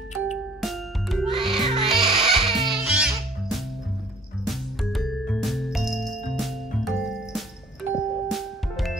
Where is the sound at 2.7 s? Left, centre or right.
Centre.